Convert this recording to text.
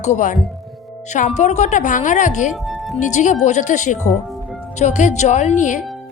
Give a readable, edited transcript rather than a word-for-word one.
ভাগ্যবান। সম্পর্কটা ভাঙার আগে নিজেকে বোঝাতে শেখো। চোখের জল নিয়ে।